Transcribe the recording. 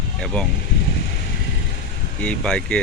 এবং এই বাইকের।